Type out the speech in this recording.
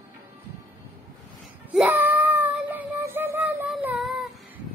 La la la la la la la.